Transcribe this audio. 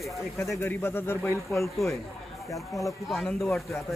एखाद्या गरिबाचा जर बैल पळतोय त्यात मला खूप आनंद वाटतोय. आता.